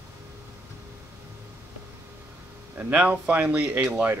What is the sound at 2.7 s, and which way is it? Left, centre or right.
Speech, centre.